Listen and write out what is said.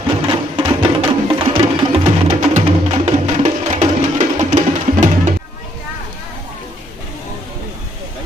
(no speech)